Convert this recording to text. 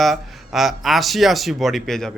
80-80 body পেয়ে যাবে।